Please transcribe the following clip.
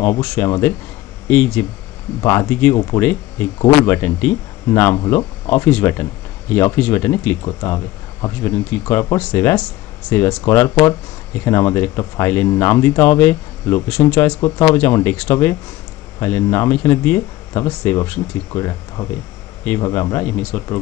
অবশ্যই আমাদের এই যে বাঁদিকে ওপরে এই গোল বাটনটি নাম হলো অফিস বাটন, এই অফিস বাটনে ক্লিক করতে হবে। Office button click করার পর save as, save as করার পর এখানে আমাদের একটা ফাইলের নাম দিতে হবে, লোকেশন চয়েস করতে হবে, যেমন ডেস্কটপে ফাইলের নাম এখানে দিয়ে তারপর save option click করে রাখতে হবে। এইভাবে আমরা এমএস ওয়ার্ড।